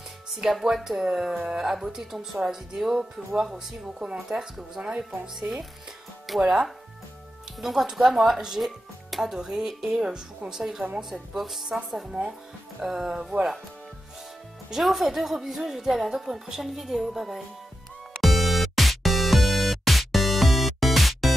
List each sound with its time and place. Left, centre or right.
0.4 s a woman's voice: centre
12.1 s speech: centre
12.8 s speech: centre
13.2 s speech: right
14.8 s a woman's voice: centre
18.2 s music: centre